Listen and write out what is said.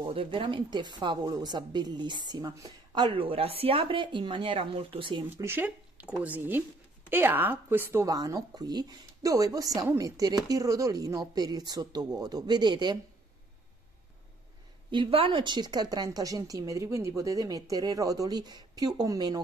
È veramente favolosa, bellissima. Allora, si apre in maniera molto semplice, così, e ha questo vano qui dove possiamo mettere il rotolino per il sottovuoto. Vedete? Il vano è circa 30 cm, quindi potete mettere rotoli più o meno.